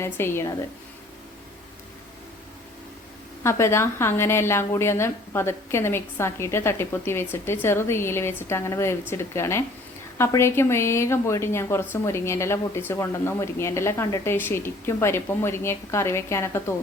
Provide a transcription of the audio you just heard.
ചെയ്യണത്. അപ്പോൾ ഇതാ അങ്ങനെ എല്ലാം കൂടി ഒന്ന് പതുക്കെ ഒന്ന് മിക്സ് ആക്കിയിട്ട് തട്ടിപ്പൊത്തി വെച്ചിട്ട് ചെറു തീയിൽ വെച്ചിട്ട് അങ്ങനെ വേവിച്ചെടുക്കുകയാണേ. അപ്പോഴേക്കും വേഗം പോയിട്ട് ഞാൻ കുറച്ച് മുരിങ്ങേന്റെ ഇല പൊട്ടിച്ച് കൊണ്ടുവന്നു. മുരിങ്ങേന്റെ ഇല കണ്ടിട്ട് ശരിക്കും പരിപ്പും മുരിങ്ങയൊക്കെ കറി വെക്കാനൊക്കെ തോന്നും.